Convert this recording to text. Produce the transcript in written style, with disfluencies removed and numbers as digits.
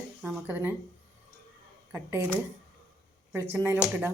നമുക്കതിനെ കട്ട് ചെയ്ത് വെളിച്ചെണ്ണയിലോട്ടിടാം.